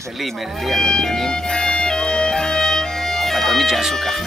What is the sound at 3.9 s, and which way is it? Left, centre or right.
Speech, centre.